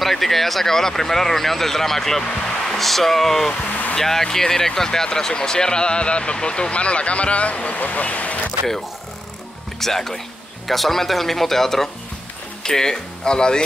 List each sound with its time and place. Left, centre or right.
0.0 s speech: centre
3.6 s vehicle: left
3.9 s speech: centre; by 8.4 s left
9.8 s speech: centre